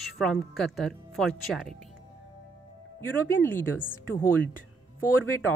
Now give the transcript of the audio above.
From Qatar for charity. European leaders to hold four-way talks.